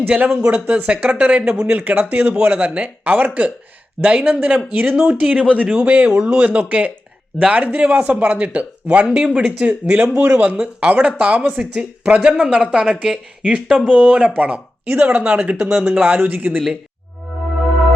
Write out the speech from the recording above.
ജലവും കൊടുത്ത് സെക്രട്ടേറിയറ്റിന്റെ മുന്നിൽ കിടത്തിയതുപോലെ തന്നെ അവർക്ക് ദൈനംദിനം 220 രൂപയേ ഉള്ളൂ എന്നൊക്കെ ദാരിദ്ര്യവാസം പറഞ്ഞിട്ട് വണ്ടിയും പിടിച്ച് നിലമ്പൂർ വന്ന് അവിടെ താമസിച്ച് പ്രചരണം നടത്താനൊക്കെ ഇഷ്ടം പോലെ പണം. ഇതെവിടെ നിന്നാണ് കിട്ടുന്നത് നിങ്ങൾ ആലോചിക്കുന്നില്ലേ?